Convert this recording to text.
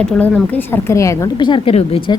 ആയിട്ടുള്ളത് നമുക്ക് ശർക്കര ആയതുകൊണ്ട് ഇപ്പോൾ ശർക്കര ഉപയോഗിച്ചാൽ.